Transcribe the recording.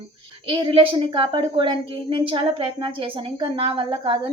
ఈ రిలేషన్ని కాపాడుకోవడానికి నేను చాలా ప్రయత్నాలు చేశాను, ఇంకా నా వల్ల కాదు.